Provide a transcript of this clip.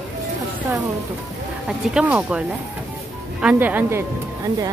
찹쌀 호떡. 아, 지금 먹을래? 안 돼, 안 돼, 안 돼.